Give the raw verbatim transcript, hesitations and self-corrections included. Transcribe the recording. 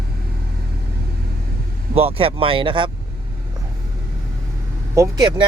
เบาะแคปใหม่นะครับ ผมเก็บงาน